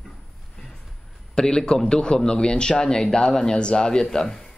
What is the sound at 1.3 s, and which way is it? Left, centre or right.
A man's voice, centre.